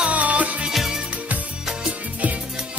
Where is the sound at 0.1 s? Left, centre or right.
Right.